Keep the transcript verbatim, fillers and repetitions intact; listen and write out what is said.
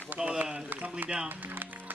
Called uh, Tumbling Down.